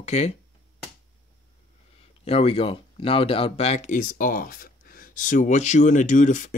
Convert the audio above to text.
Okay, there we go. Now the Outback is off. So what you want to do